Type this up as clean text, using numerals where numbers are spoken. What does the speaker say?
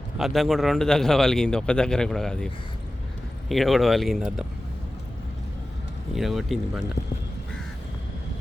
అద్దం కూడా రెండు దగ్గర వలిగింది, ఒక దగ్గర కూడా కాదు. ఈడ కూడా వలిగింది అద్దం, ఈడ కొట్టింది బండ.